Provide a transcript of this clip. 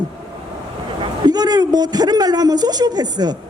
이거를 뭐 다른 말로 하면 소시오패스.